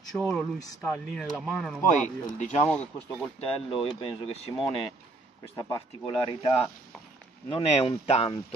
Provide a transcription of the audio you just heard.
Lui sta lì nella mano, non Poi diciamo che questo coltello, io penso che Simone, questa particolarità non è un tanto.